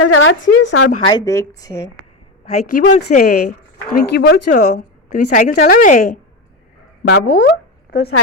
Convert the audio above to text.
চালাচ্ছিস আর ভাই দেখছে। ভাই কি বলছে? তুমি কি বলছো? তুমি সাইকেল চালাবে বাবু? তো।